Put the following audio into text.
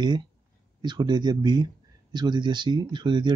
ए, इसको दे दिया बी, इसको दे दिया सी, इसको दे दिया।